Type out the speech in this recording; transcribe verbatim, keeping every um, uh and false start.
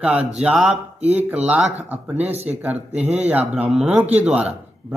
का जाप एक लाख अपने से करते हैं या ब्राह्मणों के द्वारा।